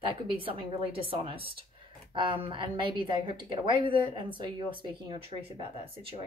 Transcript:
That could be something really dishonest. And maybe they hope to get away with it, and so you're speaking your truth about that situation.